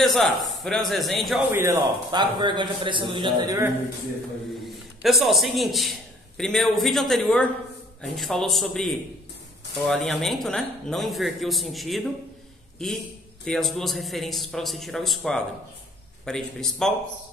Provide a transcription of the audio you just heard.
Beleza? Franz Rezende, ó o William lá, ó. Tá com vergonha de aparecer no vídeo anterior? Pessoal, seguinte. Primeiro, o vídeo anterior, a gente falou sobre o alinhamento, né? Não inverter o sentido e ter as duas referências para você tirar o esquadro. Parede principal,